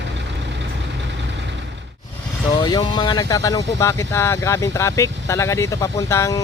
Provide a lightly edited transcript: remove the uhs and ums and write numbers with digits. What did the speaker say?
So yung mga nagtatanong po bakit grabing traffic talaga dito papuntang